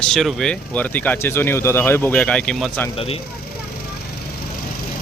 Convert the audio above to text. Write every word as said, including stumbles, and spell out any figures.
पाचशे रुपये. वरती काचेचो नाही होता, हय बघूया काय किंमत सांगता ती.